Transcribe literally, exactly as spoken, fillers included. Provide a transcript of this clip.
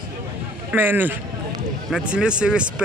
Men ni. Men ti mesye respect.